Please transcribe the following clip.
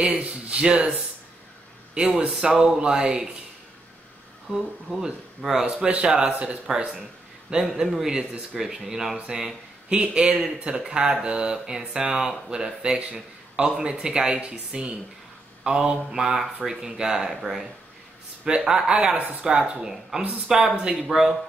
It's just, it was so like, who is, bro, special shout out to this person. Let me read his description, you know what I'm saying? He edited to the Kai dub and sound with affection, Ultimate Tenkaichi scene. Oh my freaking god, bro. I gotta subscribe to him. I'm subscribing to you, bro.